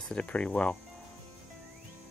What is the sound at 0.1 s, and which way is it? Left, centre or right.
Speech, left.